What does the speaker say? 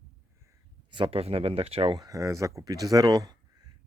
Zapewne będę chciał zakupić 0.